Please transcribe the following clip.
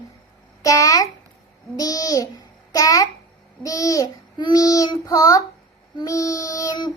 แก๊สดี แก๊สดี มีนภพมีน